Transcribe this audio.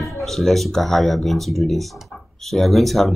So let's look at how you are going to do this. So you are going to have